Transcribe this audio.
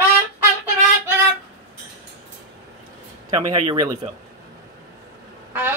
Tell me how you really feel.